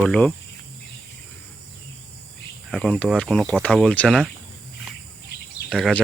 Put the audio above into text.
হলো, এখন তো আর কোনো কথা বলছে না। দেখা যাক।